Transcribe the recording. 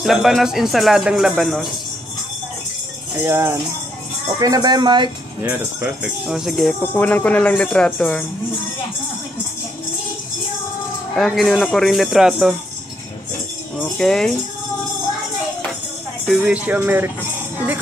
Labanos, ensaladang labanos. Ayan. Okay na ba yan, Mike? Yeah, that's perfect. O, sige. Kukunan ko na lang litrato. Ayan, kinunan ko rin litrato. Okay. We wish you a Merry. Hindi.